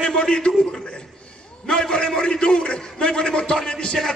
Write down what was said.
Vorremmo ridurre, noi vorremmo ridurre, noi vorremmo togliere i senatori.